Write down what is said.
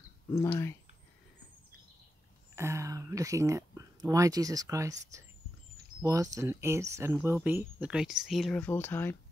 My looking at why Jesus Christ was and is and will be the greatest healer of all time.